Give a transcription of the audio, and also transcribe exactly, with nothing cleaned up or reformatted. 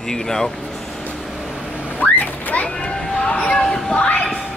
You now. What? You know the bikes?